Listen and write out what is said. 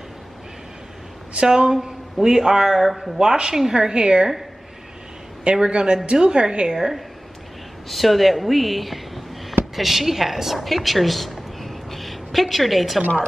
So we are washing her hair and we're gonna do her hair so that we, because she has picture day tomorrow.